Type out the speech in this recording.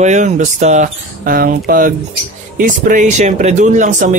Ayun, basta ang pag-spray, syempre dun lang sa may